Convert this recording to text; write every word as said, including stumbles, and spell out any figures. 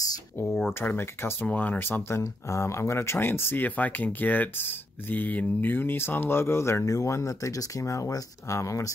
Or try to make a custom one or something. Um, I'm gonna try and see if I can get the new Nissan logo, their new one that they just came out with. Um, I'm gonna see